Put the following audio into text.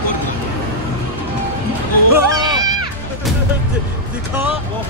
うわーでかっ。